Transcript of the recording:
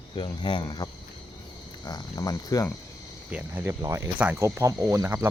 เครื่องแห้งนะครับ น้ำมันเครื่องเปลี่ยนให้เรียบร้อย เอกสารครบพร้อมโอนนะครับ